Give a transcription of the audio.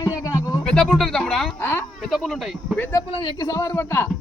నాకు పెద్ద పుల్లు ఉంటాయి తమ్ముడా? ఆ? పెద్ద పుల్లు ఉంటాయి. పెద్ద పుల్లని ఎక్కి సవారు కొట్ట.